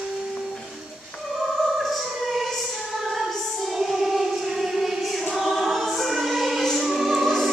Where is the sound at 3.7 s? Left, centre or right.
Centre.